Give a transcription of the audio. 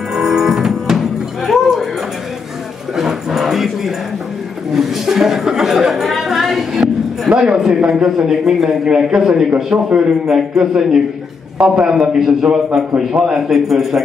Nagyon szépen köszönjük mindenkinek, köszönjük a sofőrünknek, köszönjük apámnak és a Zsoltnak, hogy halászlét.